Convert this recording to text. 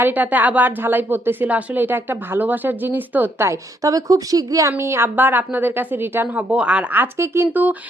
গাড়িটাতে আবার ঝালাই পড়তেছিল। আসলে এটা একটা ভালোবাসার জিনিস তো তাই। তবে খুব শীঘ্রই আমি আবার আপনাদের কাছে রিটার্ন হব। আর আজকে কিন্তু